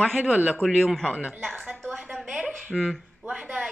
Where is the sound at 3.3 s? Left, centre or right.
Centre.